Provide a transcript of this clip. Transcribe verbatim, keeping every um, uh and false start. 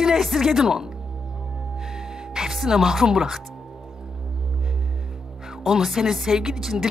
Esirgedin onu. Hepsine mahrum bıraktın. Onu senin sevgin için.